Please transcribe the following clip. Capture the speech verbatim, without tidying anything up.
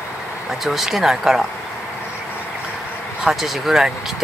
まあ、常識ないからはちじぐらいに来て。